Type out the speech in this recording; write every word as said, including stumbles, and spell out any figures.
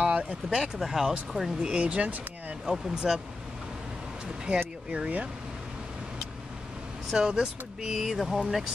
Uh, at the back of the house, according to the agent, and opens up to the patio area. So this would be the home next